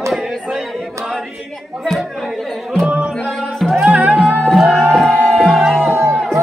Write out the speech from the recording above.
यसै गरी।